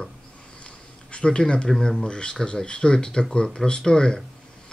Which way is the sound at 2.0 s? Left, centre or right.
Centre.